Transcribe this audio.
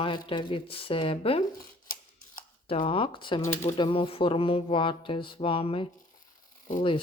Від себе. Так, це ми будемо формувати з вами.